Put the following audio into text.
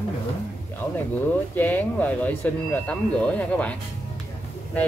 Chỗ này rửa chén rồi vệ sinh rồi tắm rửa nha các bạn. Đây.